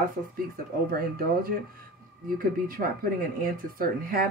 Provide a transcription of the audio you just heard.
Also speaks of overindulgence. You could be putting an end to certain habits.